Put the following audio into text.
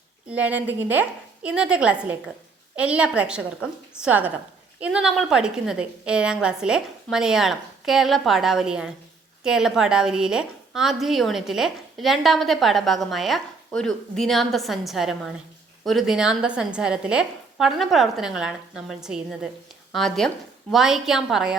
Learn and തിങ്കിന്റെ ഇന്നത്തെ ക്ലാസ്സിലേക്ക് എല്ലാ പ്രേക്ഷകർക്കും സ്വാഗതം. ഇന്ന് നമ്മൾ പഠിക്കുന്നത് ഏഴാം ക്ലാസ്സിലെ മലയാളം കേരള പാഠാവലിയാണ്. കേരള പാഠാവലിയിലെ ആദ്യ യൂണിറ്റിലെ രണ്ടാമത്തെ പാഠഭാഗമായ ഒരു ദിനാന്ത സഞ്ചാരമാണ്. ഒരു ദിനാന്ത സഞ്ചാരത്തിലെ പഠന പ്രവർത്തനങ്ങളാണ് നമ്മൾ ചെയ്യുന്നത്. ആദ്യം വായിക്കാം പറയാം.